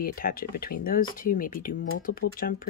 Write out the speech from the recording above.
Attach it between those two, maybe do multiple jump